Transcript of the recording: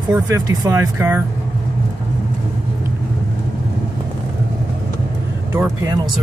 455 car. Door panels